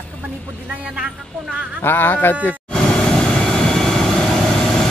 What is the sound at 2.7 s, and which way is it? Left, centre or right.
Vehicle, left.